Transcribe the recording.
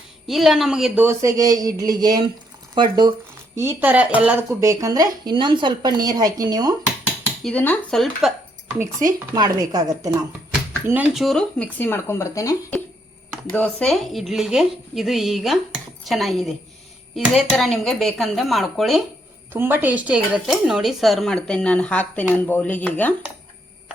ಇಲ್ಲ ನಮಗೆ ದೋಸೆಗೆ, ಇಡ್ಲಿಗೆ, ಪಡ್ಡು ಈ ಥರ ಎಲ್ಲದಕ್ಕೂ ಬೇಕಂದರೆ ಇನ್ನೊಂದು ಸ್ವಲ್ಪ ನೀರು ಹಾಕಿ ನೀವು ಇದನ್ನು ಸ್ವಲ್ಪ ಮಿಕ್ಸಿ ಮಾಡಬೇಕಾಗತ್ತೆ. ನಾವು ಇನ್ನೊಂದು ಚೂರು ಮಿಕ್ಸಿ ಮಾಡ್ಕೊಂಬರ್ತೇನೆ. ದೋಸೆ, ಇಡ್ಲಿಗೆ ಇದು ಈಗ ಚೆನ್ನಾಗಿದೆ. ಇದೇ ಥರ ನಿಮಗೆ ಬೇಕಂದರೆ ಮಾಡ್ಕೊಳ್ಳಿ, ತುಂಬ ಟೇಸ್ಟಿಯಾಗಿರುತ್ತೆ. ನೋಡಿ, ಸರ್ವ್ ಮಾಡ್ತೇನೆ ನಾನು, ಹಾಕ್ತೇನೆ ಒಂದು ಬೌಲಿಗೆ ಈಗ.